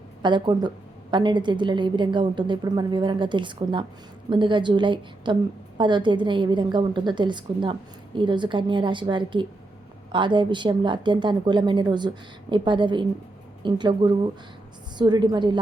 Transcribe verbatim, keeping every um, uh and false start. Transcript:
పదకొండు, పన్నెండు తేదీలలో ఏ విధంగా ఉంటుందో ఇప్పుడు మనం వివరంగా తెలుసుకుందాం. ముందుగా జూలై తొమ్ పదవ తేదీన ఏ విధంగా ఉంటుందో తెలుసుకుందాం. ఈరోజు కన్యా రాశి వారికి ఆదాయ విషయంలో అత్యంత అనుకూలమైన రోజు. మీ పదవి ఇంట్లో గురువు, సూర్యుడి మరియు.